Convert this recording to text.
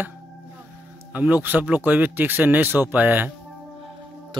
हम लोग सब लोग कोई भी ठीक से नहीं सो पाया है।